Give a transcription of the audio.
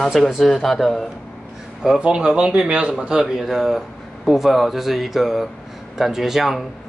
那这个是它的盒封，盒封并没有什么特别的部分哦，就是一个感觉像。